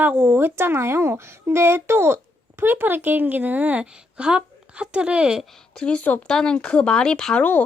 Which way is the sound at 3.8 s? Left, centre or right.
Centre.